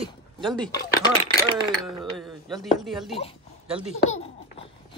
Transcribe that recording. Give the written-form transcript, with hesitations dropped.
जल्दी, हाँ, जल्दी जल्दी जल्दी जल्दी।